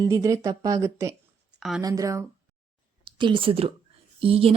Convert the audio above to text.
ಇಲ್ದಿದ್ರೆ ತಪ್ಪಾಗುತ್ತೆ, ಆನಂದರಾವ್ ತಿಳಿಸಿದ್ರು. ಈಗಿನ.